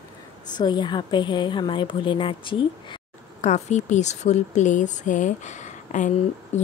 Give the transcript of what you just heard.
सो यहाँ पे है हमारे भोलेनाथ जी। काफ़ी पीसफुल प्लेस है एंड।